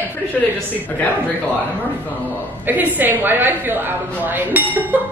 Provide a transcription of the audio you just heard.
I'm pretty sure they just see, okay, I don't drink a lot. I'm already feeling a little. Okay, same. Why do I feel out of line?